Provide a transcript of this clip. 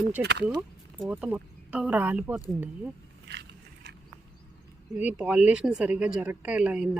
చెట్టు పూత మొత్తం రాలిపోతుంది. ఇది పాలినేషన్ సరిగ్గా జరగక ఇలా అయింది.